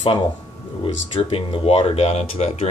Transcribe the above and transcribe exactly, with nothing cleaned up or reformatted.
Funnel was dripping the water down into that drain.